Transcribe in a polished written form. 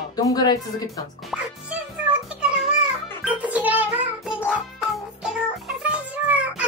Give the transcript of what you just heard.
どんぐらい続けてたんですか？手術終わってからは半年ぐらいは普通にやったんですけど、最初は。